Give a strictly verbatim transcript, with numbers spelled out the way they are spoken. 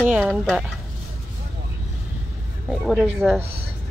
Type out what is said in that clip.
Can, but wait, what is this?